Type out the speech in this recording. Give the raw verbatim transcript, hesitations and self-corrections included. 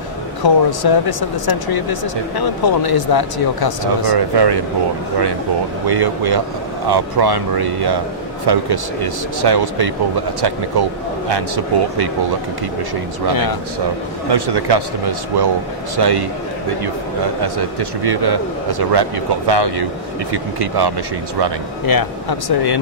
Core of service at the centre of your business. How important is that to your customers? Oh, very, very important, very important. We, we, our primary uh, focus is salespeople that are technical and support people that can keep machines running. Yeah. So most of the customers will say that you've, uh, as a distributor, as a rep, you've got value if you can keep our machines running. Yeah, absolutely. And